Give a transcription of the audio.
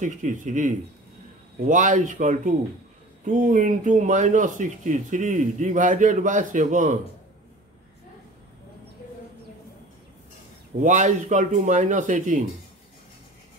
63, y is equal to 2 into minus 63 divided by 7, y is equal to minus 18.